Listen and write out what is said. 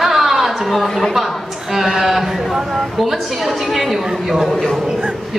那怎么办？我们其实今天有。